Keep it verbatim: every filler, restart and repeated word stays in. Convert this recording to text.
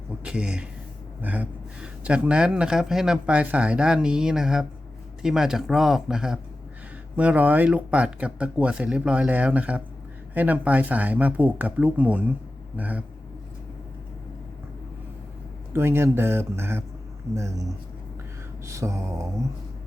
โอเค นะครับ จากนั้นนะครับให้นำปลายสายด้านนี้นะครับ ที่มาจากรอกนะครับ เมื่อร้อยลูกปัดกับตะกั่วเสร็จเรียบร้อยแล้วนะครับ ให้นำปลายสายมาผูกกับลูกหมุนนะครับ ด้วยเงื่อนเดิมนะครับหนึ่ง สอง